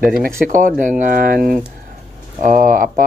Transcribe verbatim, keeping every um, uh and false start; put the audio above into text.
Dari Meksiko dengan uh, apa.